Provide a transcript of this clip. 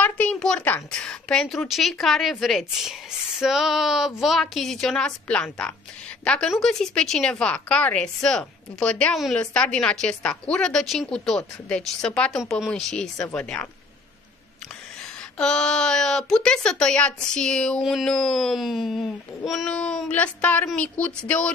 Foarte important pentru cei care vreți să vă achiziționați planta. Dacă nu găsiți pe cineva care să vă dea un lăstar din acesta cu rădăcini cu tot, deci săpat în pământ și ei să vă dea, puteți să tăiați un lăstar micuț de